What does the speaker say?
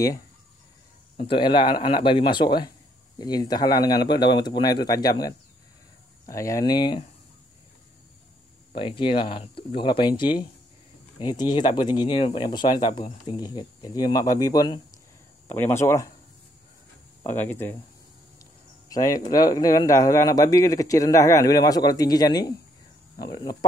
Untuk elak anak babi masuk. Jadi kita halang dengan apa, dawai batu punai itu tajam kan. Yang ni 4 inci lah, 7-8 inci. Ini tinggi tak apa, tinggi ni yang besar ni tak apa, tinggi. Jadi mak babi pun tak boleh masuk lah pagar kita. Saya kena rendah, anak babi dia kecil rendah kan. Bila masuk kalau tinggi macam ni, lepas.